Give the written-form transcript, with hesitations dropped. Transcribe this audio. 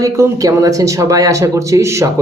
আলাইকুম, কেমন আছেন সবাই? আশা করছি সকলে।